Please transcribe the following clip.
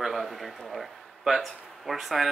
We're allowed to drink the water. But we're signing.